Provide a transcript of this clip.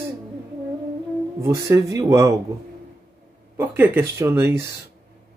Você viu algo? Por que questiona isso?